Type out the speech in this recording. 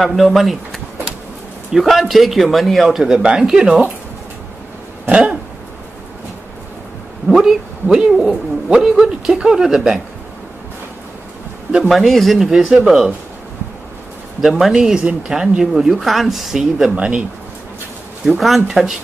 Have no money. You can't take your money out of the bank, you know. Huh? What are you going to take out of the bank? The money is invisible. The money is intangible. You can't see the money. You can't touch